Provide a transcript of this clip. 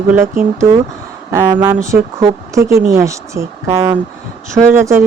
এগুলো কিন্তু মানুষের ক্ষোভ থেকে নিয়ে আসছে, কারণ স্বৈরাচারী।